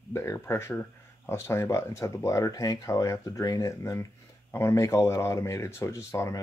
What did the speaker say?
the air pressure I was telling you about inside the bladder tank, how I have to drain it, and then I want to make all that automated so it just automatically.